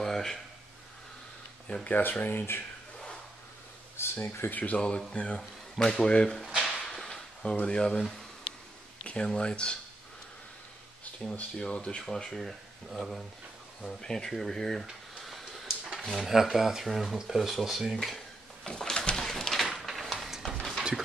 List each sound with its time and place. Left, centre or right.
0.0 s a sound: centre
1.9 s speech: left
3.9 s speech: left
4.5 s speech: left
4.8 s speech: centre
6.6 s a sound: centre
7.6 s speech: centre
11.5 s speech: centre
12.0 s speech: centre
14.9 s a sound: centre
16.1 s speech: centre
18.0 s dishes: centre
18.7 s a sound: centre